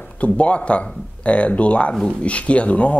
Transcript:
Tu bota do lado esquerdo,